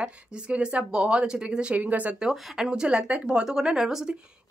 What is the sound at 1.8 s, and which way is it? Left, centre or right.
Speech, right.